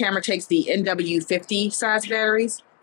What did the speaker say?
Camera takes the NW50 size batteries.